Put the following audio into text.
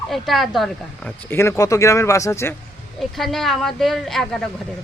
এটা দরকার। আচ্ছা, এখানে কত গ্রামের বাস আছে? এখানে আমাদের 11 ঘরের।